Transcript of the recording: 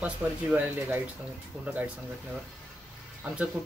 उपासमारीची वेळ आलेली आहे पूर्ण गाईड संघटनेवर. आमचं.